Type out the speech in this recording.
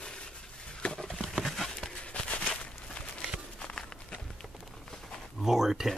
Vortex.